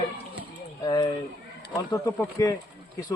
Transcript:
অন্তত পক্ষে কিছু।